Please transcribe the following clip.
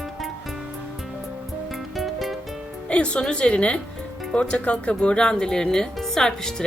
En son üzerine portakal kabuğu rendelerini serpiştirelim.